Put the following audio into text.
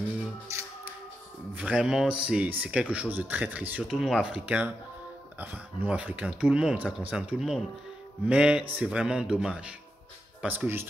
Vraiment, c'est quelque chose de très triste. Surtout nous, Africains, enfin, nous, Africains, tout le monde, ça concerne tout le monde. Mais c'est vraiment dommage. Parce que justement,